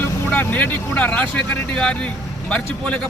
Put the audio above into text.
కూడా నేటికి కూడా రాజశేఖర రెడ్డి గారిని మర్చిపోలేక.